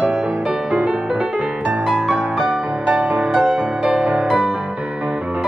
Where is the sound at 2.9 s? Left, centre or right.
Right.